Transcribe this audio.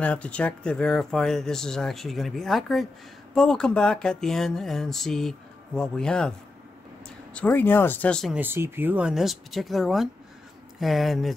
I have to check to verify that this is actually going to be accurate, but we'll come back at the end and see what we have. So right now it's testing the CPU on this particular one, and